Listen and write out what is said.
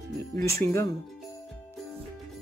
Le chewing-gum.